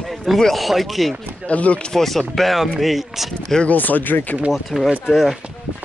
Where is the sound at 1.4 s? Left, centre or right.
Left.